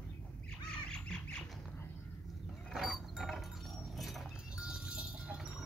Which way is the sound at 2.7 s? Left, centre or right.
Centre.